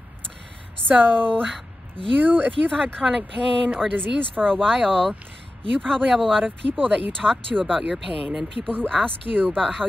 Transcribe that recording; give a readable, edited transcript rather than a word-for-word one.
So if you've had chronic pain or disease for a while, you probably have a lot of people that you talk to about your pain and people who ask you about how